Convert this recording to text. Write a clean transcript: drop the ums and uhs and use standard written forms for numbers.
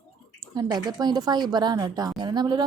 കണ്ടോ, ഇതിപ്പോൾ അതിന്റെ ഫൈബറാണ് കേട്ടോ. അങ്ങനെ നമ്മളൊരു